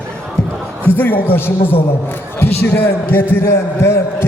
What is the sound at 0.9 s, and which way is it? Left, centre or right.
A man's voice, left.